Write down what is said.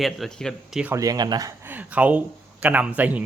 ศที่เขาเลี้ยงกันนะเขากระหน่ำใส่หิน